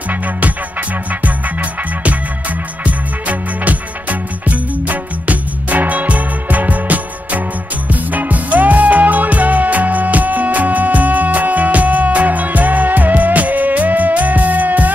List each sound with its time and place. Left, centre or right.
0.1 s music: right